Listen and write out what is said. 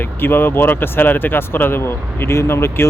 কিভাবে বড় একটা স্যালারিতে কাজ করা যাবো, এটি কিন্তু আমরা কেউ।